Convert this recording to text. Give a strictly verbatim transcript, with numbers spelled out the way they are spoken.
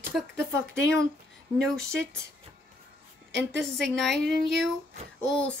Took the fuck down. No shit. And this is ignited in you. Oh,